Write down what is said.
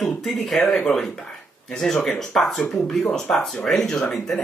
Tutti di credere quello che gli pare. Nel senso che lo spazio pubblico è uno spazio religiosamente